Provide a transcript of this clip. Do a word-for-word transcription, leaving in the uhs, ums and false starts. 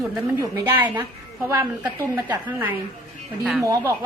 หยุดแล้วมันหยุดไม่ได้นะ เพราะว่ามันกระตุ้นมาจากข้างในพอดีหมอบอก